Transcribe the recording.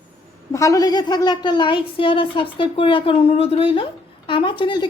ভালো লেগে থাকলে একটা লাইক, শেয়ার আর সাবস্ক্রাইব করে রাখার অনুরোধ রইল। আমার চ্যানেলটি।